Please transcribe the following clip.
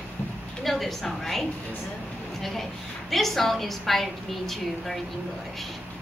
You know this song, right? Yes. Okay. This song inspired me to learn English.